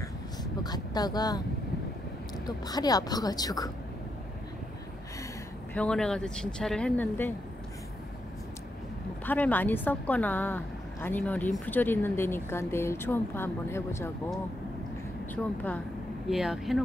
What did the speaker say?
갔다가 또 팔이 아파가지고 병원에 가서 진찰을 했는데 뭐 팔을 많이 썼거나 아니면 림프절이 있는 데니까 내일 초음파 한번 해보자고 초음파 예약해놓고.